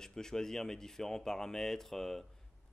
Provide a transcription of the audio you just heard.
Je peux choisir mes différents paramètres.